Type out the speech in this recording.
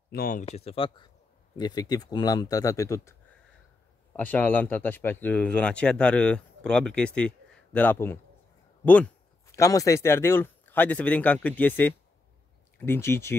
Nu am avut ce să fac. Efectiv, cum l-am tratat pe tot, așa l-am tratat și pe zona aceea, dar probabil că este de la pământ. Bun, cam asta este ardeiul. Haideți să vedem cam cât iese din 5.